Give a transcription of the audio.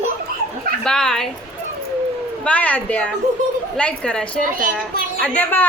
Bye bye आद्या. Like करा, share करा. आद्या, bye.